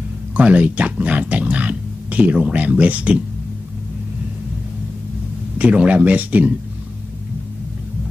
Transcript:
ก็เลยจัดงานแต่งงานที่โรงแรมเวสติน